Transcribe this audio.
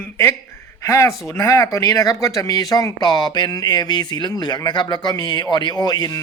X 505 ตัวนี้นะครับก็จะมีช่องต่อเป็น AV สีเหลืองๆนะครับ แล้วก็มี Audio In.